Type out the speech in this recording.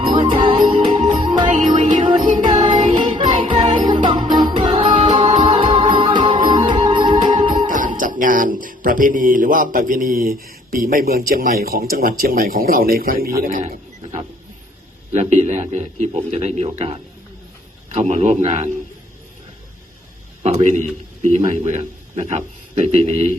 หัวใจ ไม่ว่าอยู่ที่ไหนใกล้ๆก็ต้องกลับมา การจัดงานประเพณีหรือว่าประเพณีปีใหม่เมืองเชียงใหม่ของจังหวัดเชียงใหม่ของเราในครั้งนี้นะครับ นะครับ และปีแรกเนี่ยที่ผมจะได้มีโอกาสเข้ามาร่วมงานประเวณีปีใหม่เมืองนะครับ ในปีนี้